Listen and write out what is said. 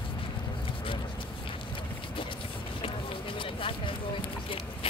They will attack us when we get.